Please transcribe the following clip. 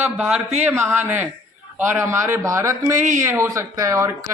भारतीय महान है और हमारे भारत में ही ये हो सकता है। और।